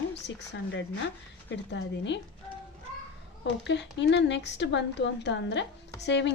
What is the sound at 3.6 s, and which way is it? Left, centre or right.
A woman's voice, left.